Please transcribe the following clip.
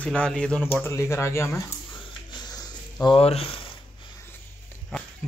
फिलहाल ये दोनों बॉटल लेकर आ गया मैं। और।